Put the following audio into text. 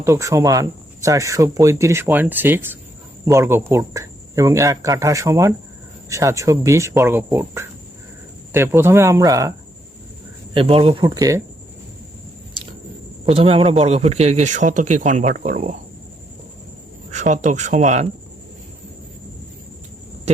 শতক সমান 435.6 বর্গফুট এবং এক কাঠা সমান 720 বর্গফুট। তো প্রথমে আমরা বর্গফুটকে শতকে কনভার্ট করব। শতক সমান।